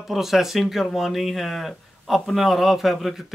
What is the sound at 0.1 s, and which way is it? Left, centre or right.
Speech, centre.